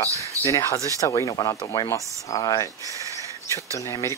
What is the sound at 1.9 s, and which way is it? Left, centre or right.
Speech, left.